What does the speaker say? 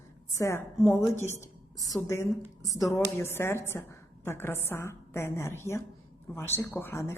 Це молодість судин, здоров'я серця та краса та енергія ваших коханих.